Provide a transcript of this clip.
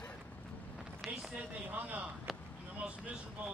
They said they hung on in the most miserable